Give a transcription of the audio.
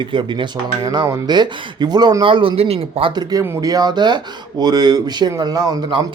இருக்குது அப்படின்னே சொல்லலாம். ஏன்னா வந்து இவ்வளோ நாள் வந்து நீங்கள் பார்த்துருக்கவே முடியாத ஒரு விஷயங்கள்லாம் வந்து நாம்.